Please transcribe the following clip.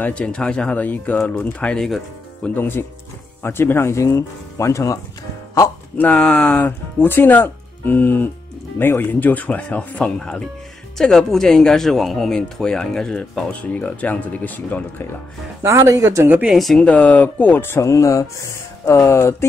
来检查一下它的一个轮胎的一个滚动性啊，基本上已经完成了。好，那武器呢？没有研究出来要放哪里。这个部件应该是往后面推啊，应该是保持一个这样子的一个形状就可以了。那它的一个整个变形的过程呢，第